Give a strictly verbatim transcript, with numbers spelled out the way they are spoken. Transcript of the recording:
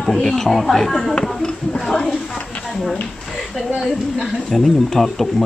ពុងតែថតទេចានេះខ្ញុំថតទុក។